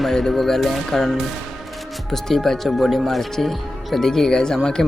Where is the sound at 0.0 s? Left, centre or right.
Centre.